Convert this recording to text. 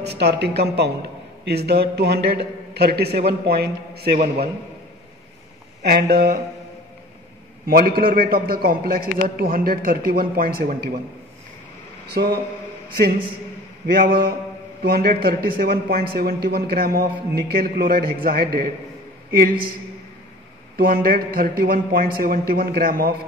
Starting compound is the 237.71 and molecular weight of the complex is a 231.71. So since we have a 237.71 gram of nickel chloride hexahydrate yields 231.71 gram of